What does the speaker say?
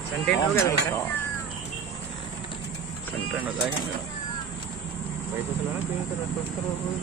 Content हो गया तुम्हारा? कंटेंट हो जाएगा मेरा। पैसे से लाना क्यों कर।